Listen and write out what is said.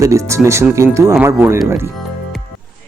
Destination কিন্তু আমার বোনের বাড়ি।